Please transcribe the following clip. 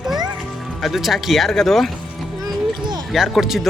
ಅದು ಚಾಕಿ ಯಾರಿಗದು? ಯಾರು ಕೊಡ್ಸಿದ್ದು?